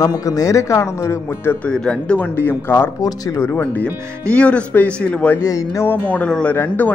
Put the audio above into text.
നമുക്ക് നേരെ കാണുന്ന ഒരു മുറ്റത്ത് രണ്ട് വണ്ടിയും കാർ പോർച്ചിൽ ഒരു വണ്ടിയും ഈ ഒരു സ്പേസിൽ വലിയ ഇന്നോവ മോഡലുള്ള രണ്ട്.